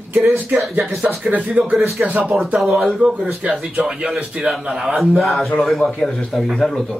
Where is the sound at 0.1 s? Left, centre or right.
Right.